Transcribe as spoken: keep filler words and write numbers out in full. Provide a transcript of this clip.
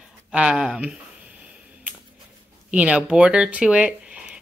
um, you know, border to it.